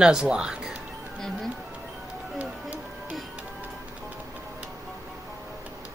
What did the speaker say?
Nuzlocke. Mm-hmm.